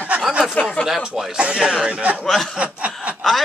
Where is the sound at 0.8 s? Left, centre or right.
Centre; by 2.2 s right.